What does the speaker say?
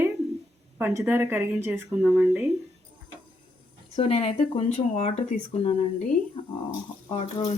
పంచదార కరిగించేసుకుందామండి. సో నేనైతే కొంచెం వాటర్ తీసుకున్నానండి. వాటర్.